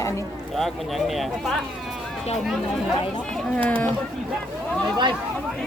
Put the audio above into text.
อันนี้ จักมันหยังเนี่ย เจ้ามีเงินหลายเนาะ เออ